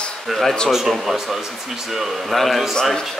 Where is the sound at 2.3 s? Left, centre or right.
Centre.